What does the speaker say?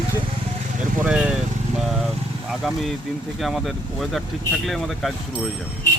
এরপরে আগামী দিন থেকে আমাদের ওয়েদার ঠিক থাকলে আমাদের কাজ শুরু হয়ে যাবে।